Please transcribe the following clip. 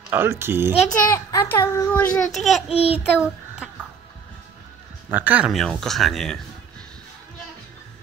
Olki. Jeszcze o tą różyczkę i tą taką. Nakarmią, kochanie.